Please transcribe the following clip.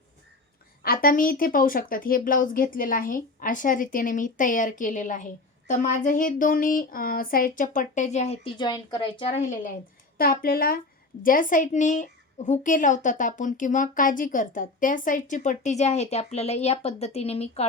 आता मी इथे पाहू शकतात हे ब्लाऊज घेतलेलं आहे, अशा रीतीने मी तयार केलेलं आहे. तर माझं हे दोन्ही साईडच्या पट्ट्या ज्या आहेत ती जॉईंट करायच्या राहिलेल्या आहेत. तर आपल्याला ज्या साईडने हुके लावतात आपण किंवा काजी करतात त्या साईडची पट्टी जी आहे ते आपल्याला या पद्धतीने मी काढ.